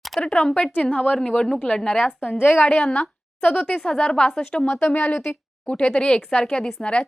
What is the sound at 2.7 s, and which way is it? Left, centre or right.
Speech, centre.